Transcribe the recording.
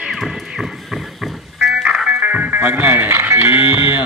Погнали. И